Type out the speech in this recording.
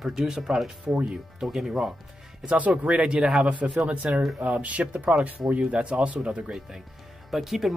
produce a product for you. Don't get me wrong. It's also a great idea to have a fulfillment center ship the products for you. That's also another great thing. But keep in